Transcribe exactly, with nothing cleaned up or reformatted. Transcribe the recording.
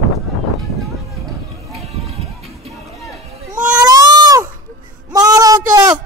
मारो मारो कैच।